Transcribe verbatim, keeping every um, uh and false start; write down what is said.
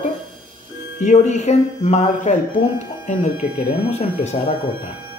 Y origen marca el punto en el que queremos empezar a cortar.